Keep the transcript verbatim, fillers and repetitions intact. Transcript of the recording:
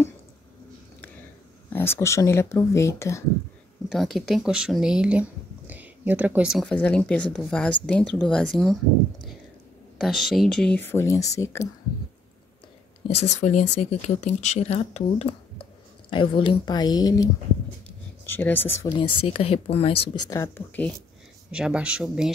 Aí as cochonilhas aproveitam. Então, aqui tem cochonilha. E outra coisa, tem que fazer a limpeza do vaso. Dentro do vasinho tá cheio de folhinha seca. E essas folhinhas secas aqui eu tenho que tirar tudo. Aí eu vou limpar ele, tirar essas folhinhas secas, repor mais substrato, porque já baixou bem.